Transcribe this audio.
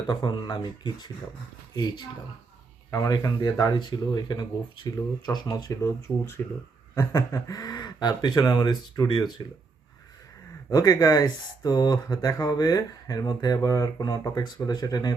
তখন আমি কি ছিলাম? এই ছিলাম। আমার এখান দিয়ে দাড়ি ছিল, এখানে গোঁফ ছিল, চশমা ছিল, চুল ছিল, আর পিছনে আমার স্টুডিও ছিল। ওকে গাইস, তো দেখা হবে এর মধ্যে আবার কোনো টপিকস পেলে সেটা নিয়ে।